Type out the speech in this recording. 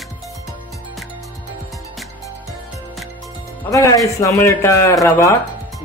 അപ്പോൾ ഗൈസ്, നമ്മളിട്ട റവ.